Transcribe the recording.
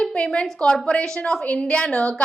Payments corporation of इंडियानं.